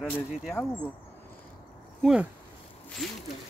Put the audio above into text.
لا جيت يعوقوا. وين؟